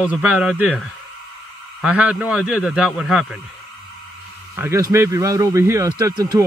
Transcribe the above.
Was a bad idea. I had no idea that that would happen. I guess maybe right over here I stepped into